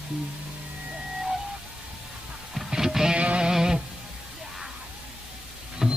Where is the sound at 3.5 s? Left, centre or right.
Centre.